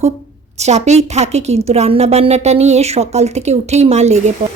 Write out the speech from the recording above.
খুব চাপেই থাকে, কিন্তু রান্না বান্নাটা নিয়ে সকাল থেকে উঠেই মা লেগে পড়ে।